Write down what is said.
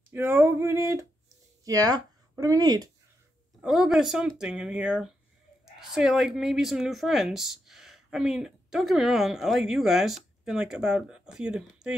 You know what we need? Yeah, what do we need? A little bit of something in here. Say, like, maybe some new friends. I mean, don't get me wrong, I like you guys. Been, like, about a few days.